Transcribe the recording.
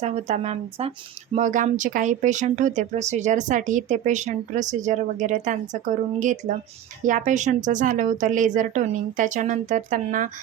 होता मॅमचा. मग आमचे काही पेशंट होते प्रोसिजरसाठी, ते पेशंट प्रोसिजर वगैरे त्यांचं करून घेतलं. या पेशंटचं झालं होतं लेझर टोनिंग. त्याच्यानंतर त्यांना.